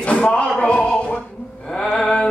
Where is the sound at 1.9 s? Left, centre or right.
Centre.